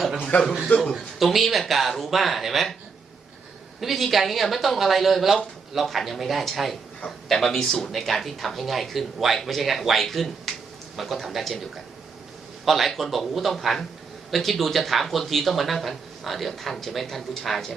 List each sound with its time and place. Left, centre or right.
0.2 s a sound: left
0.4 s speech: centre
0.9 s speech: centre
3.8 s speech: centre